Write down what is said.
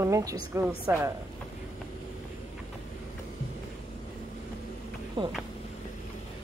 Elementary school sign.